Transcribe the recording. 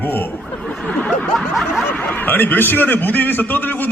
아니, 몇 시간을 무대 위에서 떠들고.